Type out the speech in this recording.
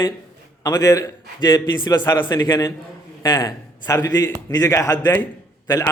আমাদের যে principal sir আছেন এখানে, হ্যাঁ, স্যার যদি নিজের গায়ে হাত দেয় তাহলে।